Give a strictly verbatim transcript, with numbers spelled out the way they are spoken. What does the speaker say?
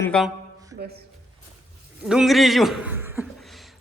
કામ. બસ. ડુંગળી જેવું.